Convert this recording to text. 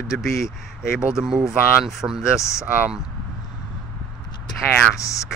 To be able to move on from this task.